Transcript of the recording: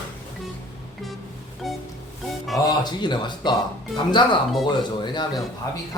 아, 지기네. 맛있다. 감자는 안 먹어요, 저. 왜냐하면 밥이.